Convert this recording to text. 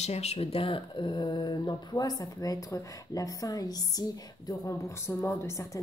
Recherche d'un emploi, ça peut être la fin ici de remboursement de certaines